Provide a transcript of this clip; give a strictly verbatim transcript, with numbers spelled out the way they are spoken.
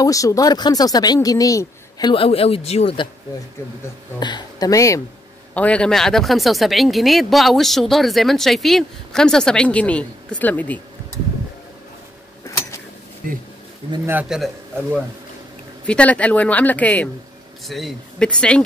وش وظهر ب خمسة وسبعين جنيه. حلو قوي قوي الديور ده. تمام اهو يا جماعة، ده ب خمسة وسبعين جنيه، طباعه وش وظهر زي ما أنتم شايفين ب خمسة وسبعين جنيه. تسلم ايديك. في منها ثلاث ألوان. في ثلاث ألوان، وعامله كام؟ تسعين. ب تسعين.